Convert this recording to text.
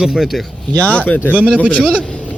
Двох понятих. Двох понятих. Ви мене Двох понятих. почули?